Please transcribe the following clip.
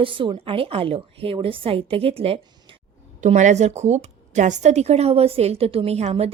लसूण आणि आलं हे एवढं साहित्य घेतलं आहे. तुम्हाला जर खूप जास्त तिखट हवं असेल तर तुम्ही ह्यामध्ये